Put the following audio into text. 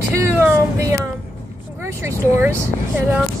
To the grocery stores, and